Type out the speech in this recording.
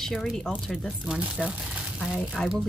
She already altered this one, so I will.